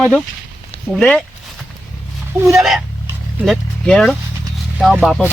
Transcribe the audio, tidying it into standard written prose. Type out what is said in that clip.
તો ઉભરે ઉભરે લે લે ઘેર હેડો. તારો બાપો.